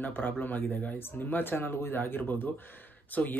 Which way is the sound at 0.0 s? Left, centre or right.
Left.